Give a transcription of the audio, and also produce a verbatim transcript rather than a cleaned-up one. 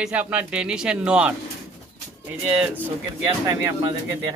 আপনার ডেনিশের নোয়ার। এই যে চোখের গিয়ারটা আমি আপনাদেরকে দেখা।